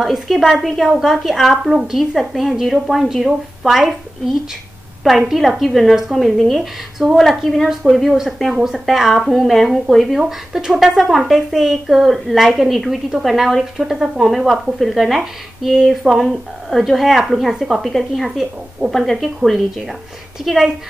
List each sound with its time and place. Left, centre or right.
0.0 s a woman's voice: centre
10.2 s a woman's voice: centre